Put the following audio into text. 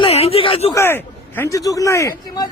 नाही, ह्यांची काय चूक आहे? ह्यांची चूक नाही.